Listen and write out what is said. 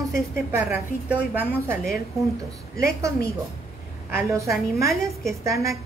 Este parrafito y vamos a leer juntos. Lee conmigo. A los animales que están aquí.